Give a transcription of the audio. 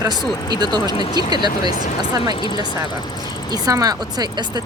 Красу і до того ж не тільки для туристів, а саме і для себе. І саме оцей естетичний.